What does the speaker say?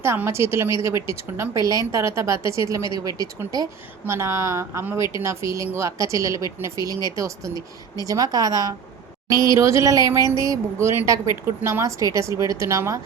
అమ్మ చేతుల మీదుగా పెట్టించుకుంటాం. పెళ్ళైన తర్వాత భర్త చేతుల మీదుగా పెట్టించుకుంటే మన అమ్మ పెట్టిన ఫీలింగు, అక్క చెల్లెలు పెట్టిన ఫీలింగ్ అయితే వస్తుంది. నిజమా కాదా? ఈ రోజులలో ఏమైంది, గోరింటాకు పెట్టుకుంటున్నామా, స్టేటస్లు పెడుతున్నామా?